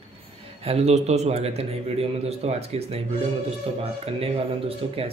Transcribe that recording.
Hello दोस्तों, स्वागत है नई वीडियो में। दोस्तों आज की इस नई वीडियो में दोस्तों बात करने वाला हूं दोस्तों कैसे।